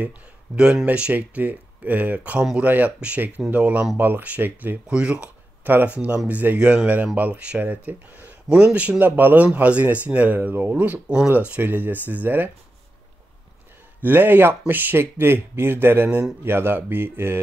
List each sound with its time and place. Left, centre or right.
0.8 s speech: right
4.8 s speech: centre
5.6 s speech: right
14.0 s speech: right